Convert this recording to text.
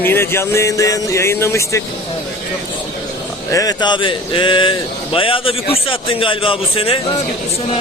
Yine canlı yayında yayınlamıştık. Evet abi, bayağı da bir kuş sattın galiba bu sene. Bu sene.